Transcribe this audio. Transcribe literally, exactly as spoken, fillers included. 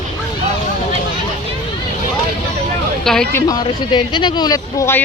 Kahit yung mga residente, nagulat po kayo.